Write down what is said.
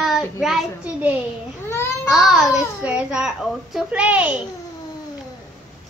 Right today. All the squares are out to play.